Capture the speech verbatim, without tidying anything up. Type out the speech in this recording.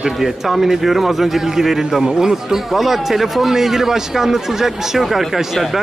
Diye tahmin ediyorum. Az önce bilgi verildi ama unuttum. Valla telefonla ilgili başka anlatılacak bir şey yok arkadaşlar. Ben